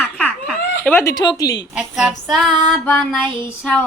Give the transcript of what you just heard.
খা খা। এবার তুই ঠকলি। এক কাপ চা বানাই।